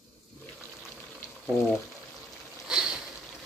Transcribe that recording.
Oh.